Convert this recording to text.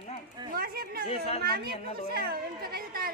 मौसी अपना मामी अपना।